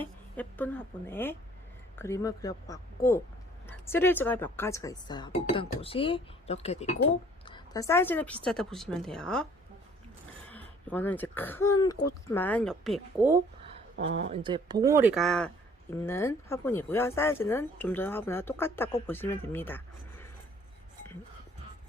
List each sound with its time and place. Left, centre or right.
0.0 s a woman's voice: centre
10.5 s speech: centre
12.0 s speech: left
12.3 s a woman's voice: centre
14.0 s speech: right; by 20.2 s centre